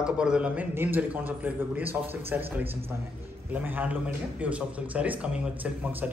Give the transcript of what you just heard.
பார்க்க போகிறது எல்லாமே நீம் ஜரி கான்செப்ட்டில் இருக்கக்கூடிய soft silk sarees collections தாங்க. எல்லாமே handloom மேடுங்க, pure soft silk sarees coming with silk mark.